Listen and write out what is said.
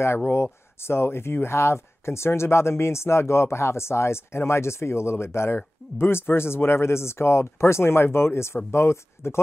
I roll. So if you have concerns about them being snug, go up a half a size and it might just fit you a little bit better. Boost versus whatever this is called. Personally, my vote is for both. The